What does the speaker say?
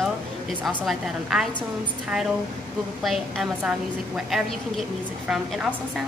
It's also like that on iTunes, Tidal, Google Play, Amazon Music, wherever you can get music from, and also SoundCloud.